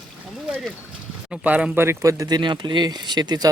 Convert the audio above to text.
पारंपरिक पद्धतीने आपली शेती चालू.